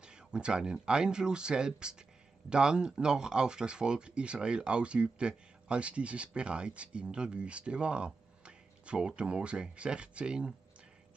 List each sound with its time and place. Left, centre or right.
0.0 s speech: centre